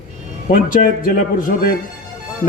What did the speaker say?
পঞ্চায়েত জেলা পরিষদের।